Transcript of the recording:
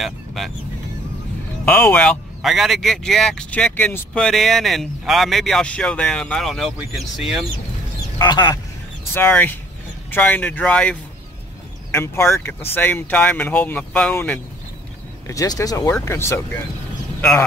But oh well, I gotta get Jack's chickens put in, and maybe I'll show them. I don't know if we can see them. Sorry, trying to drive and park at the same time and holding the phone, and it just isn't working so good.